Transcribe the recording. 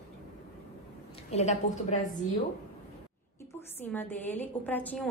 Ele é da Porto Brasil. E por cima dele, o pratinho.